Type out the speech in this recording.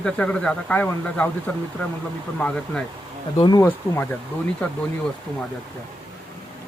त्याच्याकडे आता काय म्हणलं, जाऊ दे तर मित्र आहे म्हणलं, मी पण मागत नाही. त्या दोन्ही वस्तू माझ्यात, दोन्हीच्या दोन्ही वस्तू माझ्यात त्या.